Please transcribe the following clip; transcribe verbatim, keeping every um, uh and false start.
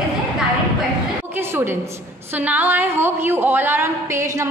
Is a direct question. Okay students, so now I hope you all are on page number.